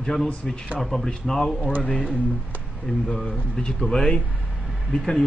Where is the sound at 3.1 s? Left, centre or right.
Centre.